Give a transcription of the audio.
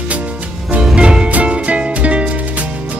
(no speech)